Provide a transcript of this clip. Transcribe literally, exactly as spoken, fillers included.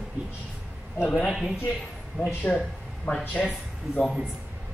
Pinch. And when I pinch it, make sure my chest is on his.